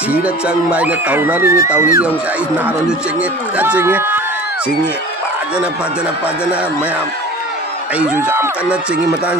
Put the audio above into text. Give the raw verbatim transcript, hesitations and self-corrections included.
ꯁꯤꯔ ꯆꯪꯕ ꯍꯥꯏꯅ ꯇꯧꯅꯔꯤꯅꯤ ꯇꯧꯔꯤ ꯌꯦꯡꯉꯨꯁꯦ꯫ ꯑꯩ ꯅꯍꯥꯔꯣꯟꯁꯨ ꯆꯤꯡꯉꯦ, ꯐꯖꯅ ꯆꯤꯡꯉꯦ ꯆꯤꯡꯉꯦ ꯐꯖꯅ ꯐꯖꯅ ꯐꯖꯅ ꯃꯌꯥꯝ ꯑꯩꯁꯨ ꯌꯥꯝ ꯀꯟꯅ ꯆꯤꯡꯉꯤ ꯃꯇꯥꯡ꯫